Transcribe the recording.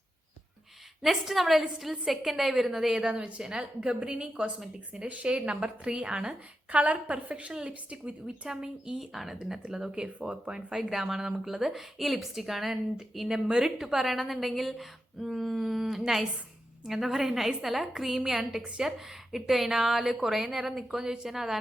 Next നമ്മുടെ ലിസ്റ്റിൽ സെക്കൻഡായി വരുന്നത് ഏതാന്ന് വെച്ച് കഴിഞ്ഞാൽ ഗബ്രിനി കോസ്മെറ്റിക്സിന്റെ ഷെയ്ഡ് നമ്പർ 3 ആണ്. Colour perfection lipstick with vitamin E ആണ് ഇതിനകത്തുള്ളത്. ഓക്കെ, 4.5 ഗ്രാം ആണ് നമുക്കുള്ളത്. ഈ ലിപ്സ്റ്റിക് ആണ്. ആൻഡ് ഇതിന്റെ മെറിറ്റ് പറയണമെന്നുണ്ടെങ്കിൽ നൈസ്, എന്താ പറയുക, നൈസ് നല്ല ക്രീമിയാണ് ടെക്സ്ചർ. ഇട്ട് കഴിഞ്ഞാൽ കുറേ നേരം നിൽക്കുമെന്ന് ചോദിച്ചു കഴിഞ്ഞാൽ അതാണ്.